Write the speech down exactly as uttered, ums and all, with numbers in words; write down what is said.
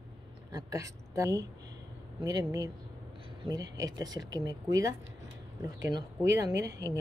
Acá está. Miren, mi, miren, este es el que me cuida, los que nos cuidan, miren, en